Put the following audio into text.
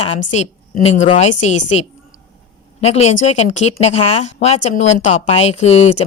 130 140 นักเรียนช่วยกันคิดนะคะ ว่าจำนวนต่อไปคือจ